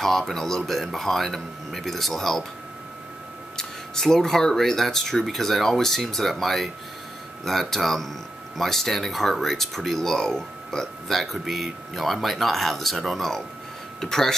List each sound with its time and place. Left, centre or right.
0.0 s speech: centre
3.5 s speech: centre